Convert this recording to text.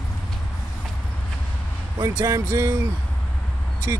One time zoom, two